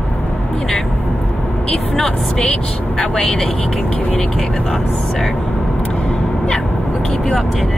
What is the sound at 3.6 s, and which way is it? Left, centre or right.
Speech, centre.